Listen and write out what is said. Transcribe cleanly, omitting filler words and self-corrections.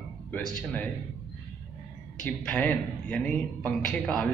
Question है कि fan यानी पंखे का।